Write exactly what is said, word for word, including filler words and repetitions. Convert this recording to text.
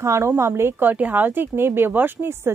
ખાણો મામલે કોર્ટે હાર્દિકને બે વર્ષની સજા.